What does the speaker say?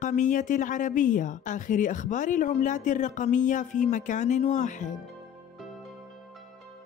الرقمية العربية، آخر أخبار العملات الرقمية في مكان واحد.